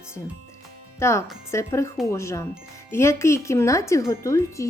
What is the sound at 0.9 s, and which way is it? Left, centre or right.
Speech, centre.